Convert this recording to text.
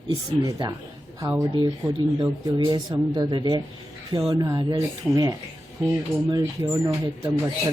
있습니다. 바울이 고린도 교회 성도들의 변화를 통해 복음을 변호했던 것처럼.